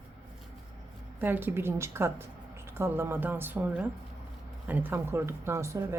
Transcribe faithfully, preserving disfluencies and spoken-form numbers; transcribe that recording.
Belki birinci kat tutkallamadan sonra, hani tam kuruduktan sonra.